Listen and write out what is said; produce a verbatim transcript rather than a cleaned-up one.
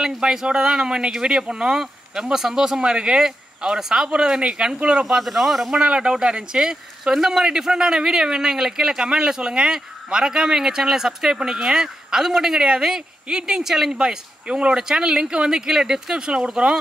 Challenge பாய்ஸோட தான் நம்ம இன்னைக்கு வீடியோ பண்ணோம். ரொம்ப சந்தோஷமாக இருக்குது. அவரை சாப்பிட்றத இன்னைக்கு கண்குளிர பார்த்துட்டோம். ரொம்ப நாளாக டவுட்டாக இருந்துச்சு. ஸோ இந்த மாதிரி டிஃப்ரெண்டான வீடியோ வேணும்னா எங்களுக்கு கீழே கமெண்ட்டில் சொல்லுங்கள். மறக்காமல் எங்கள் சேனலை சப்ஸ்கிரைப் பண்ணிக்கங்க. அது மட்டும் கிடையாது, eating challenge boys இவங்களோட சேனல் லிங்க் வந்து கீழே டிஸ்கிரிப்ஷனில் கொடுக்குறோம்.